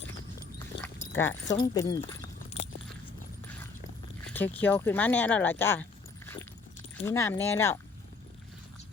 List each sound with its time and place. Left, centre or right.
0.8 s dog: centre
1.5 s speech: centre
4.3 s speech: centre
7.0 s speech: centre